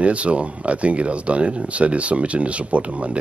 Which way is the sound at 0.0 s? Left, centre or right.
Right.